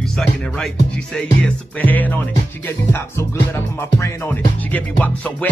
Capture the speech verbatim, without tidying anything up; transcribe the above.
You sucking it, right? She said, yeah, super head on it. She gave me top so good, I put my friend on it. She gave me wop so wet.